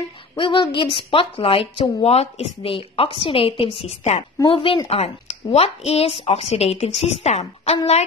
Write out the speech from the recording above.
We will give spotlight to what is the oxidative system. Moving on, what is oxidative system? Unlike